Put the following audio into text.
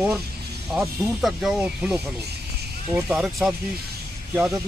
और आप दूर तक जाओ और फूलो फलो। और तारिक साहब की क़यादत।